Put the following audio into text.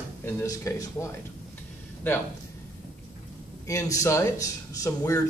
in this case, white. Now, in science, some weird